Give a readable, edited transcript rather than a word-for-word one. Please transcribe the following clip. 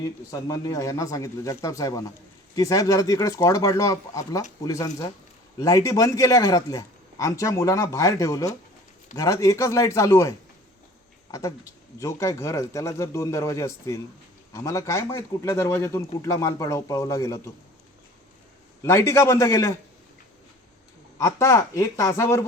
सन्माननीय यांना सांगितलं, जगताप साहेबांना, की साहेब, जरा तिकडे स्क्वॉड पाडलो आपला पोलिसांचा, लाईटी बंद केल्या घरातल्या, आमच्या मुलांना बाहेर ठेवलं, घरात एकच लाईट चालू आहे. आता जो काय घर आहे त्याला जर दोन दरवाजे असतील, आम्हाला काय माहीत कुठल्या दरवाज्यातून कुठला माल पळवला गेला तो. लाईटी का बंद केल्या? आता एक तासाभर.